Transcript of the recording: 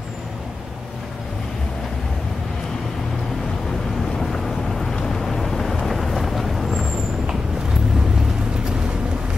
(no speech)